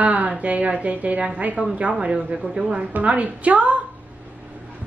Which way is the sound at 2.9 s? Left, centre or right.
Right.